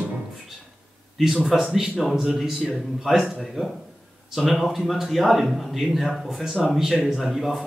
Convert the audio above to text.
Zukunft. Dies umfasst nicht nur unsere diesjährigen Preisträger, sondern auch die Materialien, an denen Herr Professor Michael Saliba